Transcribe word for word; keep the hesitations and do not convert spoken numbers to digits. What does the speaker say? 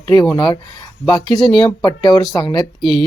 होणार. बाकीचे नियम पट्ट्यावर सांगण्यात येईल.